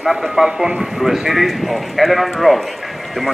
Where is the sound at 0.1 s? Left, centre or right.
Centre.